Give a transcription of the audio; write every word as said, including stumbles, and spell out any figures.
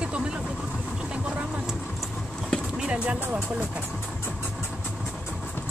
Que tome la foto, yo tengo ramas. Mira, ya la voy a colocar.